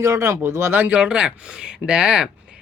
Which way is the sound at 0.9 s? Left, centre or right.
Centre.